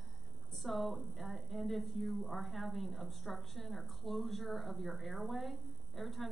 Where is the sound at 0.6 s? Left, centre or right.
Centre.